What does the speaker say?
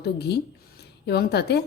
ঘি এবং তাতে।